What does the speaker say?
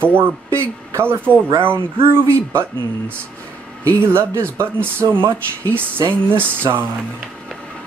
Four big, colorful, round, groovy buttons. He loved his buttons so much he sang this song.